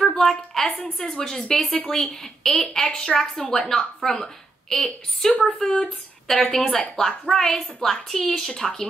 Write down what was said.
Black Essences, which is basically 8 extracts and whatnot from 8 superfoods that are things like black rice, black tea, shiitake.